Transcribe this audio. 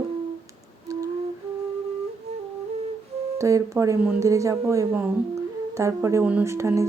তো এরপরে মন্দিরে যাব এবং তারপরে অনুষ্ঠানে।